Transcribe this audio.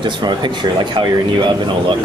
Just from a picture, like how your new oven will look.